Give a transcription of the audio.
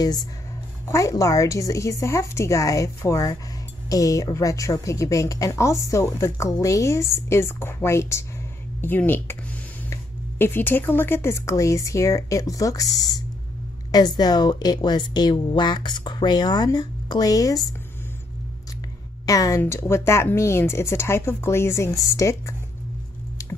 Is quite large. He's a hefty guy for a retro piggy bank, and also the glaze is quite unique. If you take a look at this glaze here, it looks as though it was a wax crayon glaze. And what that means, it's a type of glazing stick.